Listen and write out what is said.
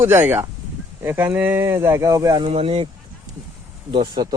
জায়গা? এখানে জায়গা হবে আনুমানিক 10 শতক।